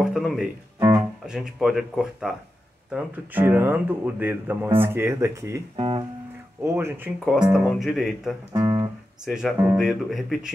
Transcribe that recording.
Corta no meio. A gente pode cortar tanto tirando o dedo da mão esquerda aqui, ou a gente encosta a mão direita, seja o dedo repetindo.